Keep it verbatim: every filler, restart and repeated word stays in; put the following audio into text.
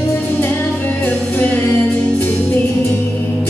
Were never a friend to me.